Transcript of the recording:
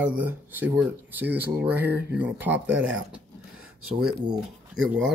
Of the, see this little right here? You're going to pop that out. So it will.